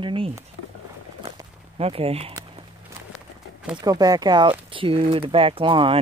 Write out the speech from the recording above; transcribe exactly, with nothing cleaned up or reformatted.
Underneath. Okay. Let's go back out to the back lawn.